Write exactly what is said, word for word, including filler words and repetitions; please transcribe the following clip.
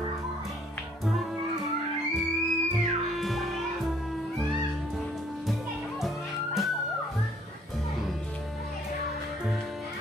Ừ.